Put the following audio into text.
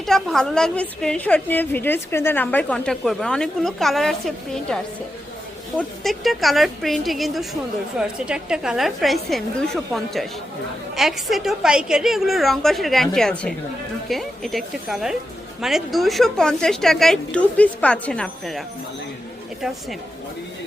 এটা ভালো লাগবে স্ক্রিনশট নিয়ে ভিডিও স্ক্রিনে নাম্বার কন্ট্যাক্ট করবেন। অনেকগুলো কালার আছে, প্রিন্ট আছে, প্রত্যেকটা কালার প্রিন্টই কিন্তু সুন্দর। ফার্স্ট এটা একটা colour, price same 250। এক সেটও পাইকারি, এগুলো রং কষের গ্যারান্টি আছে। ওকে, এটা একটা কালার, মানে 250 টাকায় টু পিস পাচ্ছেন আপনারা। এটাও সেম।